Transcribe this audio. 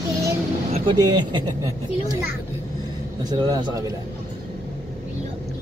Ako din. Si Lola. Nasa Lola, nasa kabila.